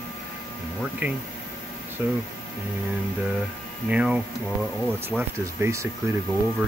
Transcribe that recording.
And working. So, and now all that's left is basically to go over